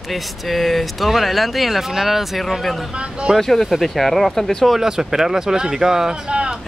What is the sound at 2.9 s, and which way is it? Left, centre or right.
Speech, right.